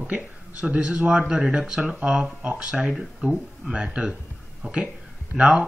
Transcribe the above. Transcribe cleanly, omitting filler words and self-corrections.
Okay, so this is what the reduction of oxide to metal. Okay, now.